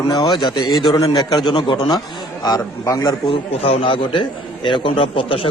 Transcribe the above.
নেওয়া হয়, যাতে এই ধরনের ন্যাক্কারজনক ঘটনা আর বাংলার কোথাও না ঘটে, এরকমটা প্রত্যাশা।